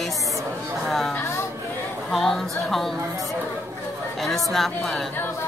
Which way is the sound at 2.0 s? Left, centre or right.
Centre.